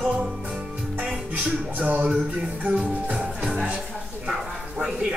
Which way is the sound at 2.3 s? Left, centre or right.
Right.